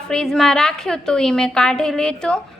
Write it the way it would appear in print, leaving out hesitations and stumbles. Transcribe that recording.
ફ્રીજમાં રાખ્યું હતું એ મેં કાઢી લીધું.